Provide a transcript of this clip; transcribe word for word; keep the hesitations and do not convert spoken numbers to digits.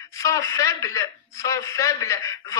Sont faibles, sont faibles.